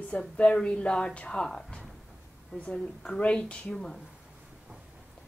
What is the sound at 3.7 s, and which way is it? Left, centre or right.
Speech, centre.